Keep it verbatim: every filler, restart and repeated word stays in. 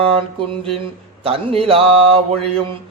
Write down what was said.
குன்றின் தன்னிலா ஒளியும்.